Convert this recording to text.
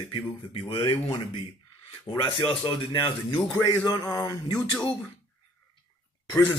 People can be where they want to be. What I see also now is the new craze on YouTube. Prison.